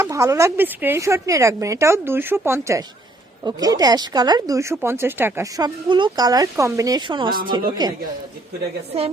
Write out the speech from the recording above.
ভালো লাগবে স্ক্রিনশট নিয়ে রাখবেন। এটাও 250। ওকে, এটা অ্যাশ কালার, 250 টাকা। সবগুলো কালার কম্বিনেশন অস্থির। ওকে, সেম।